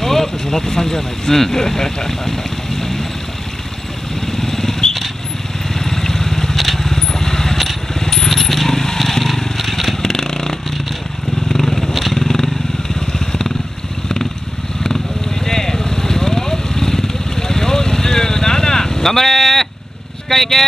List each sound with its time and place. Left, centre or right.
0.0 s speech: centre
4.3 s motorcycle: centre
5.8 s vehicle: centre
6.5 s vehicle: centre
8.3 s vehicle: centre
8.6 s vehicle: centre
10.0 s vehicle: centre
12.0 s motorcycle: centre
13.0 s vehicle: centre
15.4 s vehicle: centre
20.2 s speech: centre